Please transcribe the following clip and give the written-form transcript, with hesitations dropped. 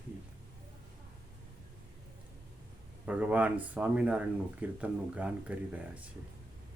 ભગવાન સ્વામિનારાયણનું કીર્તનનું ગાન કરી રહ્યા છે.